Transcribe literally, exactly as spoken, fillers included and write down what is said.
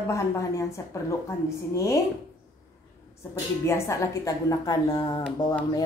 Bahan-bahan yang saya perlukan di sini, seperti biasalah kita gunakan uh, bawang merah.